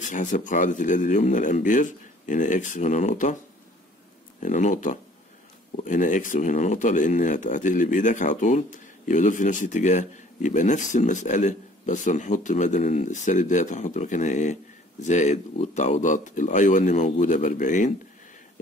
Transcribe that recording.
حسب قاعدة اليد اليمنى الأمبير، هنا X، هنا نقطة، هنا نقطة، هنا X وهنا نقطة، لأن هتقلب إيدك على طول، يبقى دول في نفس الاتجاه. يبقى نفس المسألة، بس هنحط بدل السالب ديت هنحط مكانها إيه؟ زائد. والتعويضات ال I 1 موجودة ب 40.